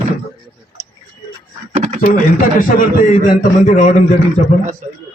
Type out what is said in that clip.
So ఎంత కష్టపడితే ఇది ఎంతమంది రావడం జరిగింది చెప్పండి.